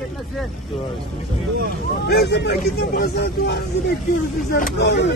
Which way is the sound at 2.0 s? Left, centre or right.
Left.